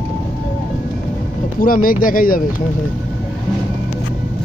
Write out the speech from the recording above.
পুরা মেঘ দেখাই যাবে, সমস্যা নেই।